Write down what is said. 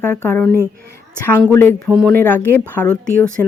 কারণে ছাঙ্গু লেক ভ্রমণের আগে ভারতীয় সেনা।